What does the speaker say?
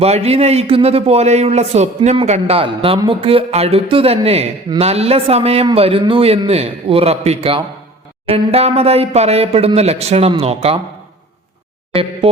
വഴി നയിക്കുന്നത് പോലെയുള്ള സ്വപ്നം കണ്ടാൽ നമുക്ക് അടുത്തു തന്നെ നല്ല സമയം വരുന്നു എന്ന് ഉറപ്പിക്കാം. രണ്ടാമതായി പറയപ്പെടുന്ന ലക്ഷണം നോക്കാം.